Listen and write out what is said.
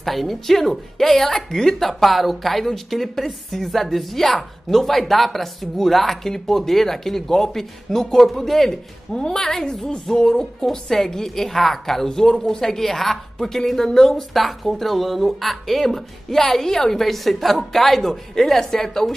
Está emitindo. E aí ela grita para o Kaido de que ele precisa desviar. Não vai dar para segurar aquele poder, aquele golpe no corpo dele. Mas o Zoro consegue errar, cara. O Zoro consegue errar porque ele ainda não está controlando a Enma. E aí, ao invés de acertar o Kaido, ele acerta o